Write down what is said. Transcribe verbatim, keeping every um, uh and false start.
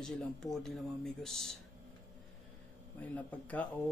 Silang food nila, mga amigos. May ilang pagkaon.